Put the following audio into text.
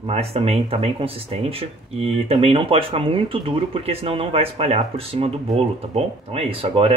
Mas também tá bem consistente e também não pode ficar muito duro, porque senão não vai espalhar por cima do bolo, tá bom? Então é isso, agora